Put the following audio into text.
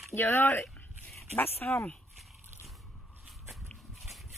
Vừa thôi. Bắt xong.